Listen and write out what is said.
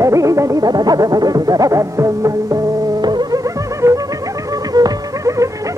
రి ద ని ద ప ద ప మ గ రి గ ప బ్రహ్మలో.